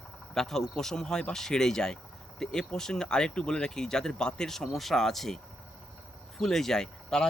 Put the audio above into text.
ব্যথা উপশম হয় বা সেরে যায়। তো এ প্রসঙ্গে আরেকটু বলে রাখি, যাদের বাতের সমস্যা আছে, ফুলে যায়, তারা।